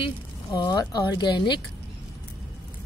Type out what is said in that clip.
और ऑर्गेनिक।